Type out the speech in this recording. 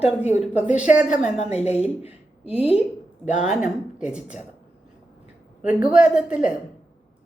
ചാറ്റർജി ഒരു പ്രതിഷേധമെന്ന നിലയിൽ ഈ ഗാനം രചിച്ചത്. ഋഗ്വേദത്തിൽ.